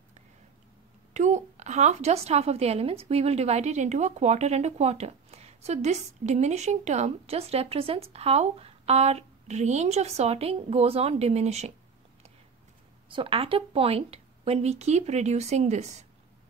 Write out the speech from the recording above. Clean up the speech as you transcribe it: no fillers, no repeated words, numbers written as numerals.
To half, just half of the elements, we will divide it into a quarter and a quarter. So this diminishing term just represents how our range of sorting goes on diminishing. So at a point when we keep reducing this,